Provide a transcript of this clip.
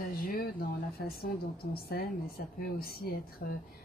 Contagieux dans la façon dont on s'aime et ça peut aussi être.